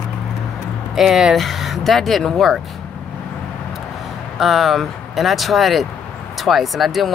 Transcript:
And that didn't work. And I tried it twice, and I didn't